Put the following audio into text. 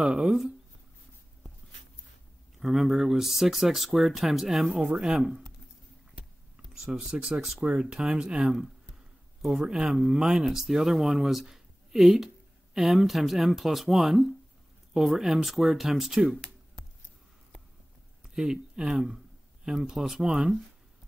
Of, remember it was 6x squared times m over m. So 6x squared times m over m minus, the other one was 8m times m plus 1 over m squared times 2. 8m, m plus 1.